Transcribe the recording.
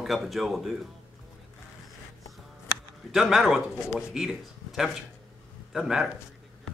Cup of Joe will do. It doesn't matter what the heat is, the temperature. It doesn't matter.